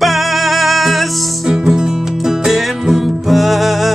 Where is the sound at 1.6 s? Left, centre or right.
Centre.